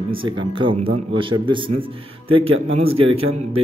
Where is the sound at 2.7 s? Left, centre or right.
Right.